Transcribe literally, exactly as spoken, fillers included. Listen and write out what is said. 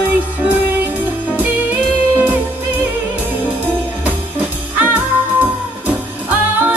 Spring near me. I'm